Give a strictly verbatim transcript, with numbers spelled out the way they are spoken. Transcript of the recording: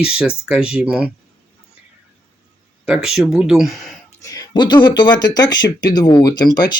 Скажімо. Так що буду, буду готувати так, щоб під Вову, тим паче.